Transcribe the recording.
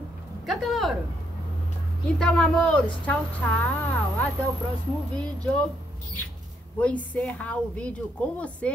Canta, louro! Então, amores, tchau, tchau. Até o próximo vídeo. Vou encerrar o vídeo com você.